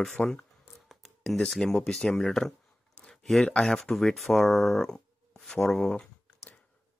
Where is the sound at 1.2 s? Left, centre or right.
Centre.